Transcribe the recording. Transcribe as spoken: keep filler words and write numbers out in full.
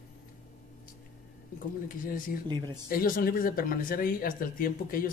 ¿Cómo le quisiera decir? Libres. Ellos son libres de permanecer ahí hasta el tiempo que ellos